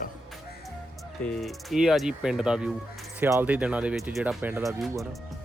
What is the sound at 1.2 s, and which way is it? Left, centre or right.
Speech, centre.